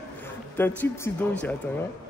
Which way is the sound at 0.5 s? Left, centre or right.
Centre.